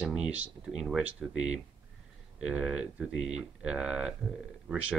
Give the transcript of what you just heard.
SMEs to invest to the research.